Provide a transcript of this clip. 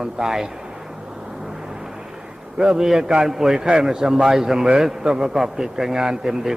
ตาย เพื่อมีอาการป่วยไข้ไม่สบายเสมอต้องประกอบกิจการงานเต็มที่